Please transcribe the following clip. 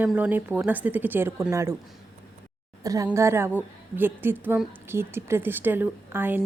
సమయంలోనే పూర్ణస్థితికి చేరుకున్నాడు. రంగారావు వ్యక్తిత్వం, కీర్తి ప్రతిష్టలు ఆయన్ని.